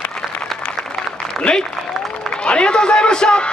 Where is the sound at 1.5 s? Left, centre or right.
Left.